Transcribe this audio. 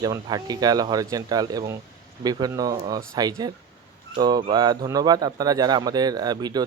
যেমন vertical, horizontal এবং বিভিন্ন সাইজের। তো ধন্যবাদ আপনারা যারা আমাদের ভিডিও।